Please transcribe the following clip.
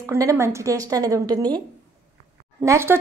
వేసుకుంటేనే మంచి టేస్ట్ అనేది ఉంటుంది. నెక్స్ట్.